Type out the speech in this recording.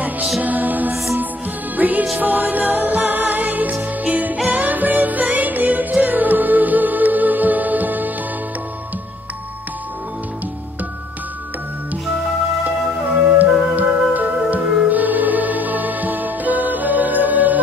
Actions. Reach for the light in everything you do.